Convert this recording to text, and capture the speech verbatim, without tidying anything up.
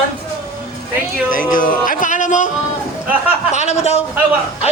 Thank you. Thank you. Ay, pangalan mo? Pangalan mo daw? Ay, wa-